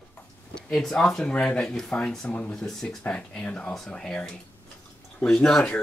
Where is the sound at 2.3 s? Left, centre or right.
Left.